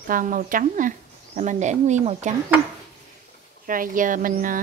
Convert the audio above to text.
Còn màu trắng nè là mình để nguyên màu trắng nha. Rồi giờ mình.